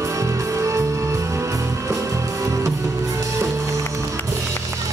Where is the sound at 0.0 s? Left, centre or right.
Right.